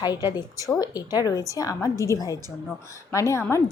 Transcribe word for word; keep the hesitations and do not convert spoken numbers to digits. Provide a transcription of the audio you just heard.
শাড়িটা দেখছো, এটা রয়েছে আমার দিদিভাইয়ের জন্য, মানে আমার।